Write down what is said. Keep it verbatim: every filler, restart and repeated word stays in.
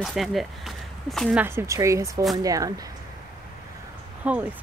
Understand it. This massive tree has fallen down. Holy.